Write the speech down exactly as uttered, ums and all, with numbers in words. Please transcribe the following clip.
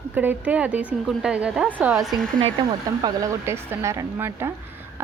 ఇక్కడైతే అది సింక్ ఉంటుంది కదా, సో ఆ సింక్ని అయితే మొత్తం పగలగొట్టేస్తున్నారనమాట.